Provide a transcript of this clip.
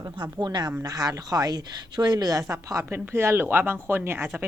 เป็นความผู้นำนะคะ คอยช่วยเหลือ support เพื่อนๆ หรือว่าบางคนเนี่ยอาจจะเป็น